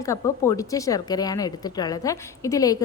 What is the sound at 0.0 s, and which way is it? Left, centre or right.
Speech, centre.